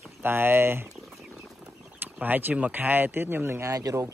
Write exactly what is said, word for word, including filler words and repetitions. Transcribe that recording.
តែប្រហែលជាមួយខែទៀតខ្ញុំនឹងអាចរក។